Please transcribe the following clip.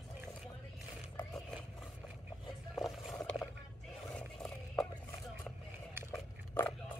What are you saying? There's something wrong with your left ear. I think your hearing's going bad.